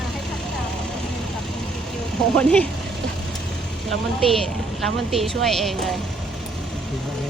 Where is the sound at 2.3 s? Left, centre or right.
Centre.